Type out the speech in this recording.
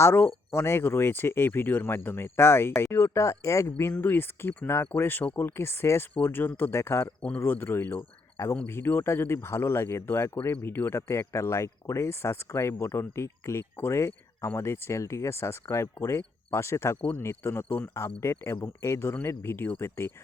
আরও অনেক রয়েছে এই ভিডিওর মাধ্যমে। তাই ভিডিওটা এক বিন্দু স্কিপ না করে সকলকে শেষ পর্যন্ত দেখার অনুরোধ রইল। এবং ভিডিওটা যদি ভালো লাগে দয়া করে ভিডিওটাতে একটা লাইক করে সাবস্ক্রাইব বটনটি ক্লিক করে আমাদের চ্যানেলটিকে সাবস্ক্রাইব করে পাশে থাকুন নিত্য নতুন আপডেট এবং এই ধরনের ভিডিও পেতে।